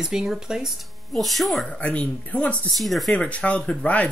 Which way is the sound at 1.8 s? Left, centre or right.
Centre.